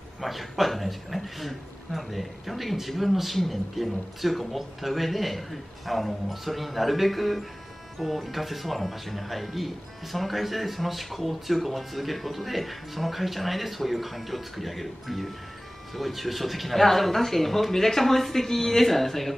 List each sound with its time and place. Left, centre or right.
0.2 s speech: centre